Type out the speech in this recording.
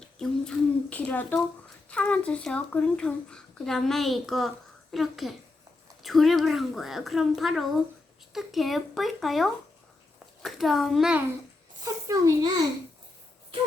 영상 길어도 참아주세요. 그럼 그 다음에 이거 이렇게 조립을 한 거예요. 그럼 바로 시작해 볼까요? 그 다음에 색종이는.